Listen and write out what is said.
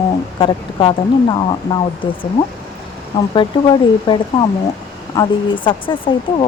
Correct కాదని నా ఉద్దేశము. పెట్టుబడి పెడతాము, అది సక్సెస్ అయితే.